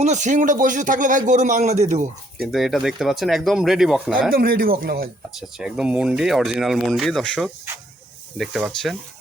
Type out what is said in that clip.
কোনো সিংটা বসে থাকলে ভাই গরু মাংনা দিয়ে দেবো। কিন্তু এটা দেখতে পাচ্ছেন একদম রেডি বকনা, হ্যাঁ? একদম রেডি বকনা ভাই। আচ্ছা আচ্ছা, একদম মুন্ডি, অরিজিনাল মুন্ডি দর্শক দেখতে পাচ্ছেন।